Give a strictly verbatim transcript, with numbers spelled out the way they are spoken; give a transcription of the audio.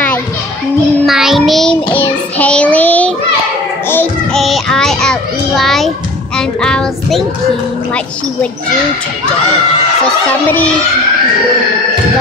Hi, my name is Hailey, H A I L E Y, and I was thinking what she would do today. So somebody.